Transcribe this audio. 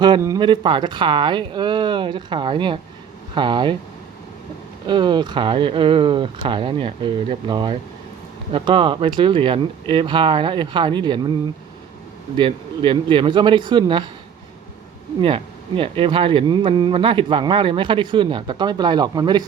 ลินไม่ได้ฝากจะขาย เออ จะขายเนี่ย ขาย เออ ขาย เออ ขายแล้วเนี่ย เออ เรียบร้อย แล้วก็ไปซื้อเหรียญ A พายนะ A พายนี่เหรียญมัน เหรียญมันก็ไม่ได้ขึ้นนะ เนี่ย A พายเหรียญมันน่าผิดหวังมากเลยไม่ค่อยได้ขึ้นอ่ะ แต่ก็ไม่เป็นไรหรอกมันไม่ได้